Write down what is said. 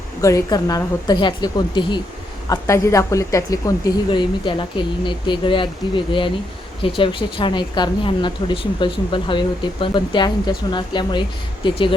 गळे करणार आहोत. तर ह्यातले कोणतेही आत्ता जे दाखवले त्यातले कोणतेही गळे मी त्याला केलेले नाहीत. ते गळे अगदी वेगळे आणि ह्याच्यापेक्षा छान आहेत, कारण ह्यांना थोडे सिंपल सिंपल हवे होते, पण त्या ह्यांच्या सुना असल्यामुळे त्याचे गळे.